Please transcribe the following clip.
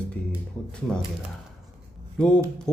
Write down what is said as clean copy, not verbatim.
USB 포트 마개라. 요.